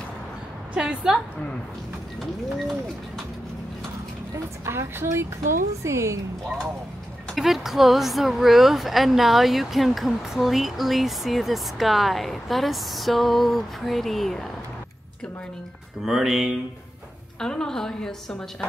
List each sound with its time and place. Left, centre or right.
0.7 s a woman's voice: centre
2.5 s speech: centre
4.6 s a woman's voice: right
7.3 s speech: centre
16.0 s speech: centre
17.4 s a woman's voice: centre